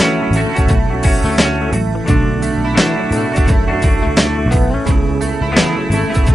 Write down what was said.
(no speech)